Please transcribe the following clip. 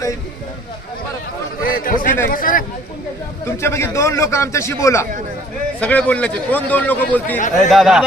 हो की नाही? तुमच्यापैकी दोन लोक आमच्याशी बोला. सगळे बोलण्याचे कोण दोन लोक बोलतील? दादा.